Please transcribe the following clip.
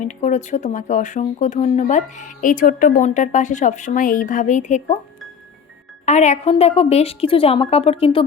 করেছো, তোমাকে অসংখ্য ধন্যবাদ। এই ছোট্ট বোনটার পাশে সবসময় এইভাবেই থেকো। আর এখন দেখো বেশ কিছু জামা কাপড় কিন্তু।